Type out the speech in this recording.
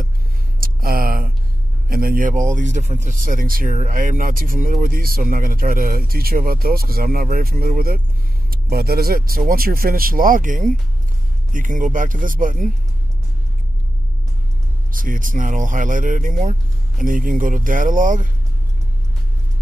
And then you have all these different settings here. I am not too familiar with these, so I'm not going to try to teach you about those because I'm not very familiar with it. But that is it. So once you're finished logging, you can go back to this button. See, it's not all highlighted anymore. And then you can go to data log.